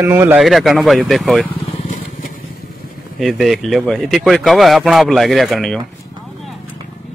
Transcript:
नू लग रहा करना भाई, देखो ये देख लियो भाई, इतनी कोई कव है अपना आप लग रहा करनी हो।